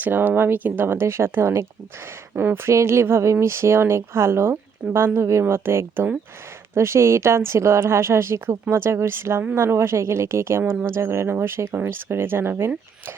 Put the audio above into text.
আমার মামি কিন্তু আমাদের সাথে অনেক ফ্রেন্ডলিভাবে মিশে, অনেক ভালো, বান্ধবীর মতো একদম। তো সেই টানছিল আর হাসাহাসি খুব মজা করছিলাম। নানু বাসায় গেলে কে কেমন মজা করেন অবশ্যই কমেন্টস করে জানাবেন।